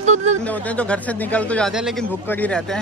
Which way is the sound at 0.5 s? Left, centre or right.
Centre.